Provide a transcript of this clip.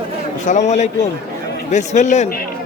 আসসালামু আলাইকুম, বেশ ফেললেন?